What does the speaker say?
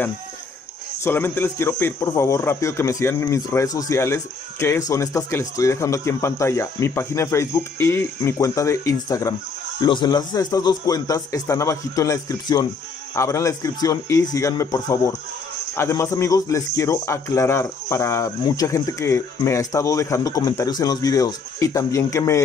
Solamente les quiero pedir por favor rápido que me sigan en mis redes sociales, que son estas que les estoy dejando aquí en pantalla, mi página de Facebook y mi cuenta de Instagram. Los enlaces a estas dos cuentas están abajito en la descripción. Abran la descripción y síganme por favor. Además, amigos, les quiero aclarar para mucha gente que me ha estado dejando comentarios en los videos y también que me